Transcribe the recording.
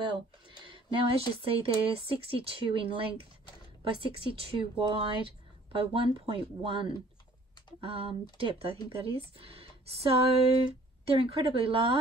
Well. Now, as you see, they're 62 in length by 62 wide by 1.1 depth, I think that is. So they're incredibly large.